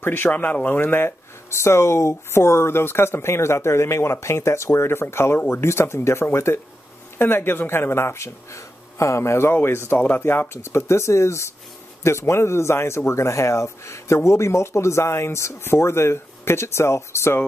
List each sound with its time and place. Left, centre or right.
0.0 s speech: left
0.3 s speech: left